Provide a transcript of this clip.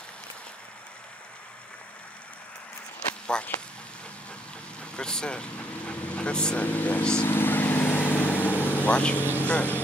Watch. Good sit. Good sit, yes. Watch. Good.